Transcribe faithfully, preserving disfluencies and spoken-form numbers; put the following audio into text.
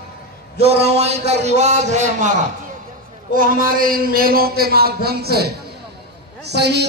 जो रवाई का रिवाज है हमारा, वो हमारे इन मेलों के माध्यम से सही।